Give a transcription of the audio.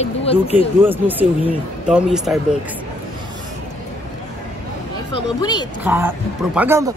Do que duas no seu rim. Tome Starbucks. Ele falou bonito. Cara, propaganda.